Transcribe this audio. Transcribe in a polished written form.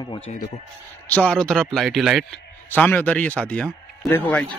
पहुंचे हैं, देखो चारों तरफ लाइट ही लाइट, सामने उधर ये शादी है। देखो गाइस।